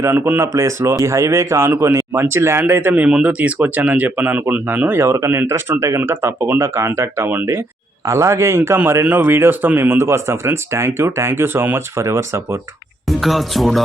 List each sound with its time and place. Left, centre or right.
0.3 s a man's voice: right
5.1 s a man's voice: right
9.0 s speech: right
13.1 s speech: centre